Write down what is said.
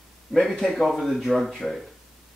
Maybe take over the drug trade.